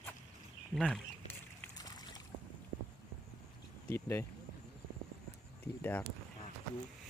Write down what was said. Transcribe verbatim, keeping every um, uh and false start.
นั่น ติดเลย ติดดาก ปากอยู่